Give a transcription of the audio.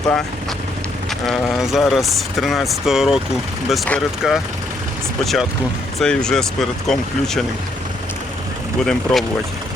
Зараз 13-го року без передка спочатку, цей вже з передком включеним. Будемо пробувати.